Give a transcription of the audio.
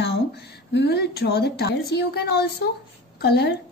Now we will draw the tires. You can also color.